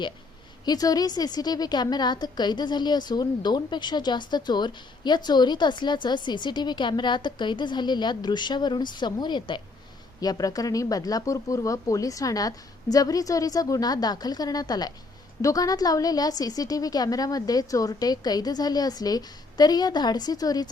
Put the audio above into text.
ही चोरी सीसीटीव्ही कॅमेऱ्यात कैद झाली असून दोनपेक्षा जास्त चोर या चोरीत असल्याचं सीसीटीव्ही कॅमेऱ्यात कैद झालेल्या दृश्यावरून समोर येत आहे. या प्रकरणी बदलापूर पूर्व पोलीस ठाण्यात जबरी चोरीचा गुन्हा दाखल करण्यात आलाय. दुकानात लावलेल्या सीसीटीव्ही कॅमेऱ्यामध्ये चोरटे कैद झाले असले तरी या धाडसी चोरीचा